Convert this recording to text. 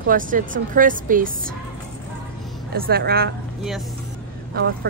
Requested some Crispies. Is that right? Yes. Oh, I forgot.